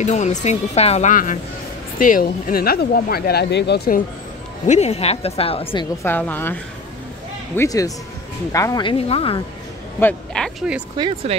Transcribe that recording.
Doing a single file line still. In another Walmart that I did go to, we didn't have to file a single file line. We just got on any line. But actually it's clear today.